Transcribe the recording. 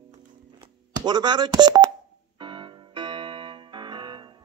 What about a